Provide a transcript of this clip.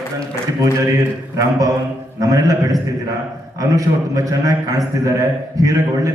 ಪ್ರತಿ ಪೂಜಾರಿ, ರಾಮ್ ಭವನ್ ನಮ್ಮನ್ನೆಲ್ಲ ಬೆಳೆಸ್ತಿದ್ದೀರಾ. ಅನುಷ್ ಅವರು ತುಂಬಾ ಚೆನ್ನಾಗಿ ಕಾಣಿಸ್ತಿದ್ದಾರೆ. ಹೀರೋಗೆ ಒಳ್ಳೆ.